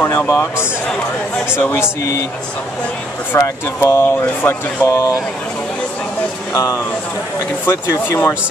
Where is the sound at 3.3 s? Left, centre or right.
Left.